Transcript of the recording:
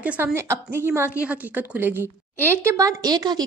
के सामने अपनी ही माँ की हकीकत खुलेगी। एक के बाद एक हकीकत।